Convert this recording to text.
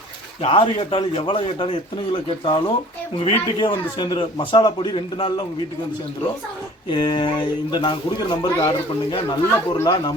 யார் கேட்டாலும், எவ்வளோ கேட்டாலும், எத்தனை கிலோ கேட்டாலும் உங்கள் வீட்டுக்கே வந்து சேர்ந்துடும். மசாலா பொடி 2 நாளில் உங்கள் வீட்டுக்கு வந்து சேர்ந்துடும். இந்த நான் கொடுக்குற நம்பருக்கு ஆர்டர் பண்ணுங்கள். நல்ல பொருளாக.